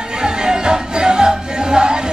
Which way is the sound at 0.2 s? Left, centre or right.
Right.